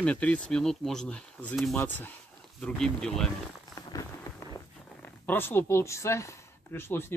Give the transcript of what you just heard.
30 минут можно заниматься другими делами. Прошло полчаса, пришлось.